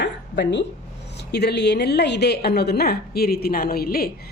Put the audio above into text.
ಬನ್ನಿ, ಇದರಲ್ಲಿ ಏನೆಲ್ಲ ಇದೆ ಅನ್ನೋದನ್ನು ಈ ರೀತಿ ನಾನು ಇಲ್ಲಿ.